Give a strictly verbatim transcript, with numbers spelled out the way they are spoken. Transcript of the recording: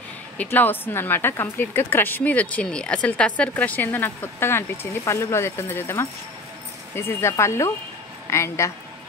ఇట్లా వస్తుందన్నమాట. కంప్లీట్గా క్రష్ మీద వచ్చింది. అసలు టస్సర్ క్రష్ ఏందో నాకు కొత్తగా అనిపించింది. పళ్ళు బ్లౌజ్ ఎట్లుందో చూద్దామా. This is the pallu and.